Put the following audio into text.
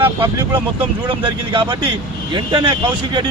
Public కూడా మొత్తం చూడడం జరిగింది. కాబట్టి వెంటనే కౌశిక్ రెడ్డి.